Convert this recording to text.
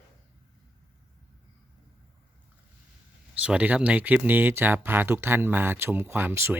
สวัสดีครับในคลิปนี้จะพาทุกท่านมาชมความสวย